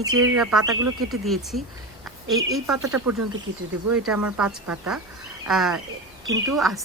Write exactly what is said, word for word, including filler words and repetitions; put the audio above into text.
নিচের পাতাগুলো কেটে দিয়েছি, এই এই পাতাটা পর্যন্ত কেটে দেবো। এটা আমার পাঁচ পাতা, কিন্তু।